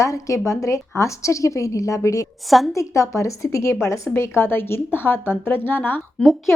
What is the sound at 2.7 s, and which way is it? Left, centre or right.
A woman's voice, left.